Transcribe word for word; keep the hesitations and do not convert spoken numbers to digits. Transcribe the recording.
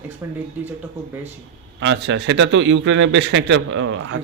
এক্সপেন্ডিচারটা খুব বেশি। আচ্ছা, সেটা তো ইউক্রেনে বেশ খানিকটা আহ, হাত।